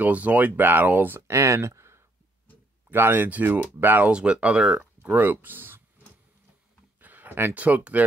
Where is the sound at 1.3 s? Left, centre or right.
Right.